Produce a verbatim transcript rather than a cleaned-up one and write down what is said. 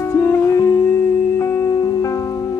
Stay.